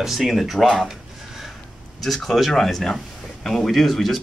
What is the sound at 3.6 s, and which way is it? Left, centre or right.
Speech, centre.